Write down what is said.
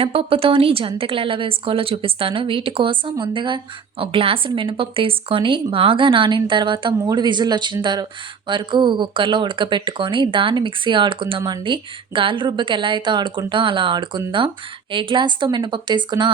మినపప్పుతోని జంతికలు ఎలా వేసుకోవాలో చూపిస్తాను. వీటి కోసం ముందుగా ఒక గ్లాసు మినపప్పు తీసుకొని బాగా నానిన తర్వాత 3 విజిల్లు వచ్చిన వరకు కుక్కర్లో ఉడకపెట్టుకొని దాన్ని మిక్సీ ఆడుకుందామండి. గాలి రుబ్బుకి ఎలా అయితే ఆడుకుంటాం అలా ఆడుకుందాం. ఏ గ్లాస్తో మినపప్పు తీసుకున్నా.